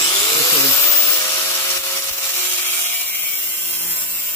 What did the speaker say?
Keselim.